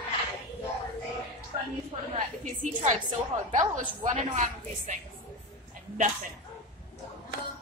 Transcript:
Funniest part of that, because he tried so hard. Bella was running around with these things and nothing.